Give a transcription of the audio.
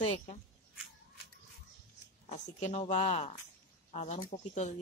Seca, así que nos va a dar un poquito de